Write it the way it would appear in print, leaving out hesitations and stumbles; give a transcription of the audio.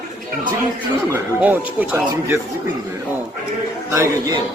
지금 찍으신 거예요? 어, 찍고 있잖아. 아, 지금 계속 찍고 있는 거예요? 어. 나 이게.